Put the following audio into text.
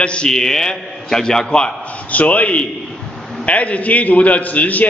的血较快，所以 ST 图的直线。